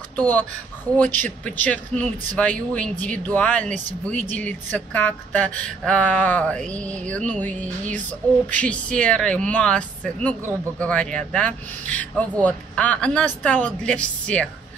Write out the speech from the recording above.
Кто хочет подчеркнуть свою индивидуальность, выделиться как-то ну, из общей серой массы, ну, грубо говоря, да, вот. А она стала для всех.